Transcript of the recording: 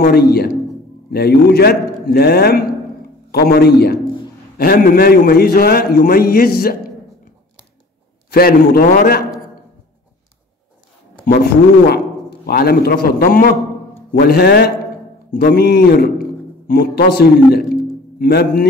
قمرية، لا يوجد لام قمرية. أهم ما يميزها، يميز فعل مضارع مرفوع وعلامة رفع الضمة، والهاء ضمير متصل مبني.